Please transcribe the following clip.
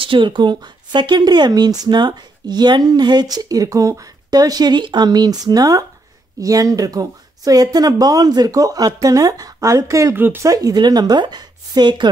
இருக்கும். Secondary அமீன்ஸ்னால் NH இருக்கும். Tertiary அமீன்ஸ்னால் N இருக்கும். ஸோ எத்தனை பாண்ட்ஸ் இருக்கோ அத்தனை அல்கைல் குரூப்ஸை இதில் நம்ம சேர்க்கணும்.